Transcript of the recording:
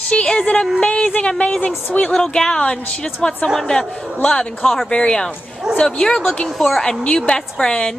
She is an amazing, amazing, sweet little gal, and she just wants someone to love and call her very own. So if you're looking for a new best friend,